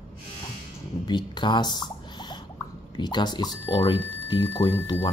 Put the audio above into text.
Because it's already going to